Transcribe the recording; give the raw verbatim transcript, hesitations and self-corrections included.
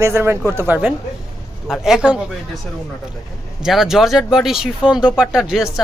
Measurement করতে পারবেন। আর এখন হবে এই ড্রেসের ওড়নাটা দেখেন। যারা georgette body chiffon dupatta dress.